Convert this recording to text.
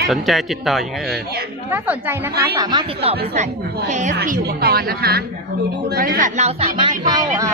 สนใจติดต่อยังไงเอ่ย ถ้าสนใจนะคะสามารถติดต่อบริษัท KSP อุปกรณ์นะคะ บริษัทเราสามารถเข้า